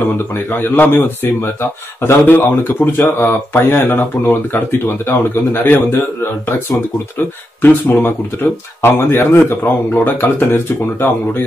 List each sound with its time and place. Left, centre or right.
0.3 s speech: left
7.2 s speech: left